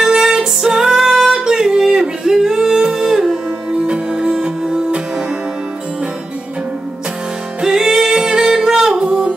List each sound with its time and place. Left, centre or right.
0.0 s music: centre
1.4 s singing: centre
3.8 s music: right
7.6 s music: centre